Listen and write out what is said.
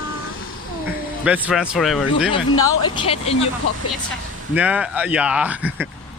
Best friends forever, değil mi? You have now a cat in your pocket. Ne ya?